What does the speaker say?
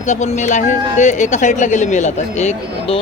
पण मेल आहे, ते एका साईडला गेले मेल आता. एक, दोन.